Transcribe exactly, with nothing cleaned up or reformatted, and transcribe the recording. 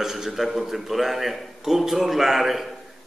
Società contemporanea controllare.